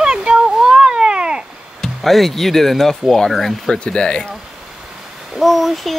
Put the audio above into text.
The water. I think you did enough watering for today.